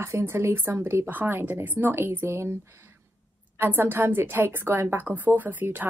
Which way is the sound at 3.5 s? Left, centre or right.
Right.